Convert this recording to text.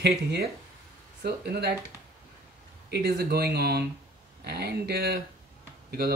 Here. So you know that it is going on, and because